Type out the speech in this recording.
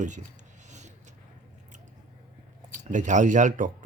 হয়েছে। এটা ঝাল ঝাল টক।